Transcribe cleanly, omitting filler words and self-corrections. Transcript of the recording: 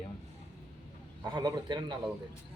ఆహా, లోపల తినండి అలా ఉంది.